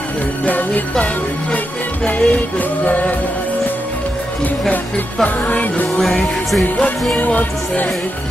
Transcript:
And now we finally take the baby. You have to find a way, say what you want to say.